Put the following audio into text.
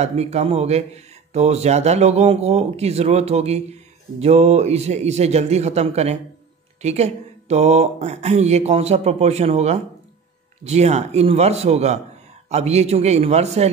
आदमी कम हो गए तो ज़्यादा लोगों को की ज़रूरत होगी जो इसे जल्दी ख़त्म करें, ठीक है। तो ये कौन सा प्रोपोर्शन होगा? जी हाँ, इन्वर्स होगा। अब ये चूँकि इन्वर्स है।